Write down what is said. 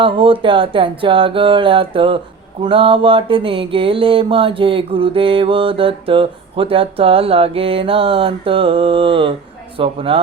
होत्या त्यांच्या गळ्यात. कुणा वाटणे गेले माझे गुरुदेव दत्त, होत्याचा लागेना अंत. स्वप्ना.